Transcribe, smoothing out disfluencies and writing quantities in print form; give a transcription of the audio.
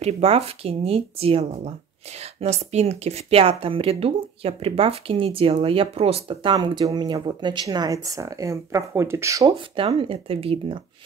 прибавки не делала. На спинке в пятом ряду я прибавки не делала. Я просто там, где у меня вот начинается, проходит шов, да, это видно.